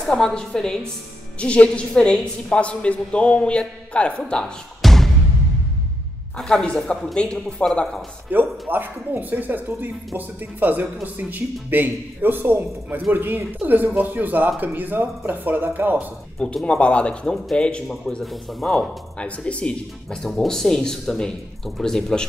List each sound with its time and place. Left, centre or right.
0.0 s speech: centre
1.4 s a woman's voice: centre
4.2 s music: centre
6.3 s speech: centre
8.3 s speech: right
16.6 s speech: centre
18.2 s speech: centre
19.1 s a woman's voice: centre
20.2 s speech: centre